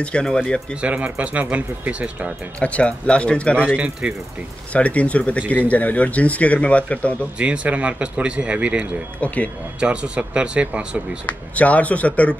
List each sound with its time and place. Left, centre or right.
0.0 s speech: centre
0.7 s speech: centre
2.6 s speech: centre
3.5 s speech: centre
4.7 s speech: centre
7.3 s speech: centre
9.2 s speech: centre
9.8 s speech: centre
11.2 s speech: centre